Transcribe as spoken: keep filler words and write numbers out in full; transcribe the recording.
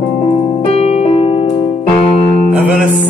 אבל.